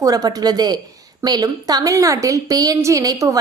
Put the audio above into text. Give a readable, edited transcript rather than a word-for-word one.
கூறப்பட்டுள்ளது. மேலும் தமிழ்நாட்டில் PNG இணைப்பு.